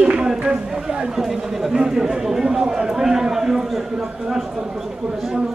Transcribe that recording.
Juárez 3, Triste, Coquimbo, a la Peña Partido Palacio.